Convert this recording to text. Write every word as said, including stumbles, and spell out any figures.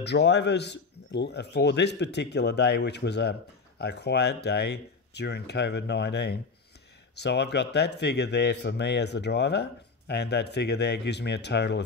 Drivers for this particular day, which was a, a quiet day during COVID nineteen. So I've got that figure there for me as the driver, and that figure there gives me a total of